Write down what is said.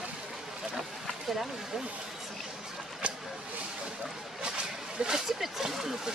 Quel âge? Le petit petit.